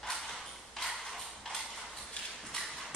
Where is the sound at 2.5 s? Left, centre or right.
Left.